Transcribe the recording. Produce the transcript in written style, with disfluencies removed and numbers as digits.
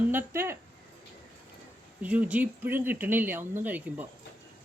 അന്നത്തെ രുചി ഇപ്പോഴും കിട്ടണില്ല ഒന്നും കഴിക്കുമ്പോൾ.